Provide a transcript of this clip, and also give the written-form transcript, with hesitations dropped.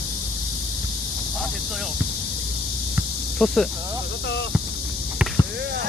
아, 됐어요. 토스.